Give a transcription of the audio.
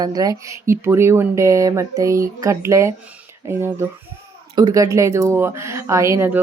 ಅಂದರೆ ಈ ಪುರಿ ಉಂಡೆ ಮತ್ತು ಈ ಕಡಲೆ ಏನದು ಹುರ್ಗಡ್ಲೆದು ಏನದು.